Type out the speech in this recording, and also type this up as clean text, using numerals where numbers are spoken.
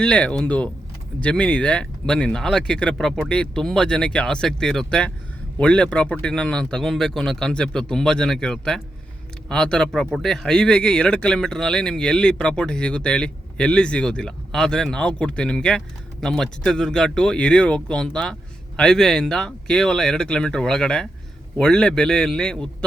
ಒಳ್ಳೆ ಒಂದು ಜಮೀನಿದೆ, ಬನ್ನಿ. 4 ಎಕರೆ ಪ್ರಾಪರ್ಟಿ ತುಂಬ ಜನಕ್ಕೆ ಆಸಕ್ತಿ ಇರುತ್ತೆ. ಒಳ್ಳೆ ಪ್ರಾಪರ್ಟಿನ ನಾನು ತಗೊಬೇಕು ಅನ್ನೋ ಕಾನ್ಸೆಪ್ಟು ತುಂಬ ಜನಕ್ಕೆ ಇರುತ್ತೆ. ಆ ಥರ ಪ್ರಾಪರ್ಟಿ ಹೈವೇಗೆ 2 ಕಿಲೋಮೀಟ್ರ್ನಲ್ಲಿ ನಿಮ್ಗೆ ಎಲ್ಲಿ ಪ್ರಾಪರ್ಟಿ ಸಿಗುತ್ತೆ ಹೇಳಿ? ಎಲ್ಲಿ ಸಿಗೋದಿಲ್ಲ. ಆದರೆ ನಾವು ಕೊಡ್ತೀವಿ ನಿಮಗೆ. ನಮ್ಮ ಚಿತ್ರದುರ್ಗ ಟು ಹಿರಿಯೂರು ಹೋಗುವಂಥ ಹೈವೇಯಿಂದ ಕೇವಲ 2 ಕಿಲೋಮೀಟ್ರ್ ಒಳಗಡೆ ಒಳ್ಳೆ ಬೆಲೆಯಲ್ಲಿ ಉತ್ತಮ.